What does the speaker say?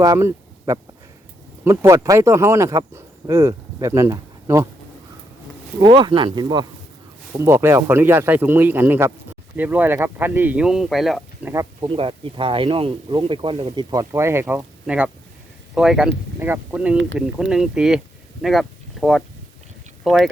ว่ามันแบบ มันปลอดภัยต่อเฮานะครับ เออ แบบนั้นนะเนาะ โอ้นั่นเห็นบ่ ผมบอกแล้วขออนุญาตใส่ถุงมืออีกอันหนึงครับ เรียบร้อยแล้วครับพันนี่ยุ่งไปแล้วนะครับ ผมก็จีถ่ายน้องลงไปก่อนแล้วก็จีถอดถ้อยให้เขานะครับ ซอยกันนะครับ คนหนึ่งขึ้นคนหนึ่งตีนะครับ ถอด ซอย